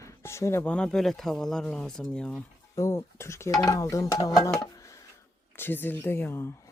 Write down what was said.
Şöyle bana böyle tavalar lazım ya. O Türkiye'den aldığım tavalar çizildi ya.